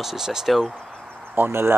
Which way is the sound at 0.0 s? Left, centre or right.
Centre.